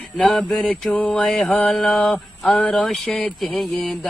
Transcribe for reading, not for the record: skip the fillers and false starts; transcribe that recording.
নবীর চুয়াই হলো আরশে চেয়ে।